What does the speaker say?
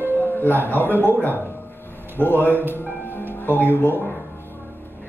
Là nói với bố rằng: bố ơi, con yêu bố.